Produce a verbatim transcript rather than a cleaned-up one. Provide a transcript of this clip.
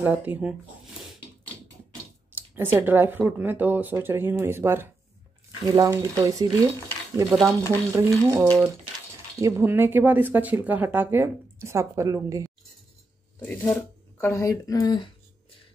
मिलाती हूँ ऐसे dry fruit में, तो सोच रही हूँ इस बार मिलाऊंगी, तो इसीलिए ये बादाम भून रही हूँ और ये भूनने के बाद इसका छिलका हटा के साफ कर लूँगी। तो इधर कढ़ाई।